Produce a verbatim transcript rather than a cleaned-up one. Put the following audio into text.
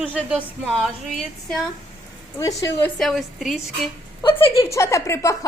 Вже досмажується. Лишилося ось трішки. Оце дівчата припахали.